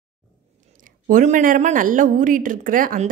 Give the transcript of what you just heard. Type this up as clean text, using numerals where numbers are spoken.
ஒரு மணி நேரமாக நல்லா ஊறிட்டு இருக்கிற அந்த